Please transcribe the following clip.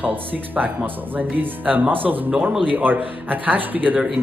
Called six-pack muscles, and these muscles normally are attached together in